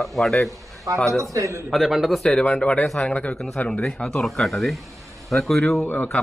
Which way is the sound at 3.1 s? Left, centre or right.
Left.